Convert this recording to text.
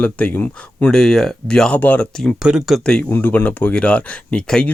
உன்னுடைய வியாபாரத்தையும் பெருக்கத்தை உண்டு பண்ண போகிறார். நீ.